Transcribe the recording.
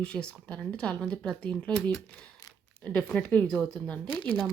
Use చేసుకుంటారండి. చాలామంది ప్రతి ఇంట్లో ఇది డెఫినెట్గా యూజ్ అవుతుందండి. ఇలా.